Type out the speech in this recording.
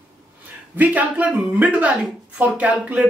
We calculate mid value for calculating.